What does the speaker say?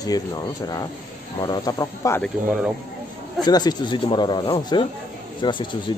Dinheiro não, será? O Mororó tá preocupado aqui, o Mororó. Você não assiste os vídeos do Mororó, não? Você não assiste os vídeos?